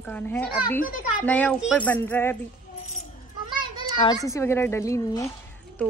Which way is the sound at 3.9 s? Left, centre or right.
Centre.